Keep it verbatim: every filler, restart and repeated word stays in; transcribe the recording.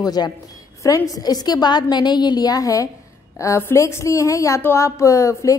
हो जाए। फ्रेंड्स, इसके बाद मैंने ये लिया है, फ्लेक्स लिए हैं, या तो आप फ्लेक्स।